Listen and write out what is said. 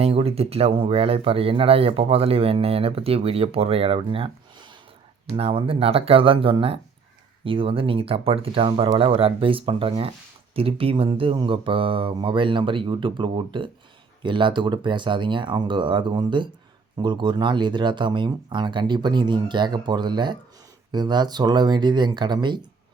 கூட திட்டல, உன் வேலையை பாரு, என்னடா எப்போ பார்த்தாலும் இவன் என்னை பற்றியே வீடியோ போடுற அப்படின்னா, நான் வந்து நடக்கிறதான் சொன்னேன். இது வந்து நீங்கள் தப்பாக எடுத்துட்டாலும் பரவாயில்ல, ஒரு அட்வைஸ் பண்ணுறேங்க. திருப்பியும் வந்து உங்கள் இப்போ மொபைல் நம்பரை யூடியூப்பில் போட்டு எல்லாத்துக்கூட பேசாதீங்க. அவங்க அது வந்து உங்களுக்கு ஒரு நாள் எதிராக தான் அமையும். ஆனால் கண்டிப்பாக நீங்கள் கேட்க போகிறதில்ல. இருந்தாலும் சொல்ல வேண்டியது என் கடமை.